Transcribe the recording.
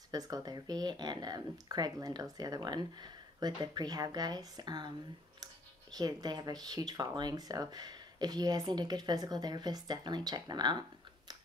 Physical Therapy, and Craig Lindell's the other one with the Prehab guys. They have a huge following, so if you guys need a good physical therapist, definitely check them out.